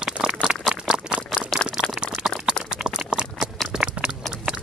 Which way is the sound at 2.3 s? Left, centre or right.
Centre.